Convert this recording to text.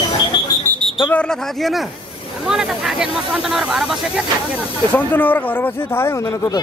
तपाईँहरूलाई थाहा थिएन? मलाई त थाहा थिएन, म सन्तनगर घर बसेको थिएँ, थाहा थिएन। ए, सन्तनगर घर बसे थाहै हुँदैन त्यो त।